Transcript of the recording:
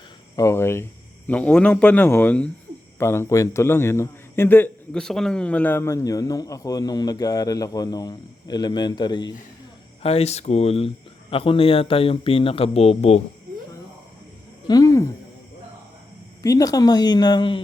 Okay. Nung unang panahon, parang kwento lang yun, no? Hindi, gusto ko lang malaman yun. Nung nag-aaral ako nung elementary, high school, ako na yata yung pinakabobo. Pinakamahinang.